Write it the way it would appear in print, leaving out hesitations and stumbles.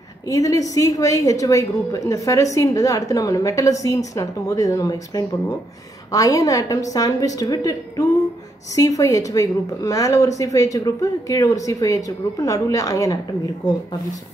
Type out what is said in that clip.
இதுலேயே C5HY group, இந்த ஃபெரசின்றது அடுத்து நம்ம மெட்டலசீன்ஸ் நடத்தும் போது இதை நம்ம எக்ஸ்பிளைன் பண்ணுவோம். Iron atom sandwiched with two C5HY group, மேலே ஒரு C5H group, கீழே ஒரு C5H group, நடுவில் அயன் ஆட்டம் இருக்கும் அப்படின்னு சொல்லி.